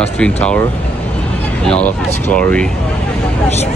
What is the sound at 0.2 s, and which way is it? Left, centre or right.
Speech, centre.